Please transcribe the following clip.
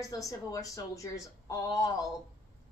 Those Civil War soldiers all